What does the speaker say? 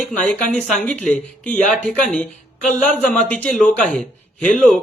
नायकांनी सांगितले की या ठिकाणी कल्लार जमातीचे लोक आहेत. हे लोक.